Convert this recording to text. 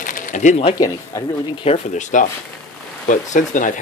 I didn't like any. I really didn't care for their stuff. But since then I've